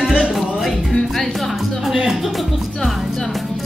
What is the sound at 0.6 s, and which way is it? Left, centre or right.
Speech, centre.